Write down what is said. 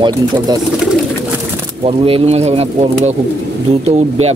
Moulting চলতেছে, পটগুলো এলোমেলো থাকবে না, পটগুলো খুব দ্রুত উঠবে।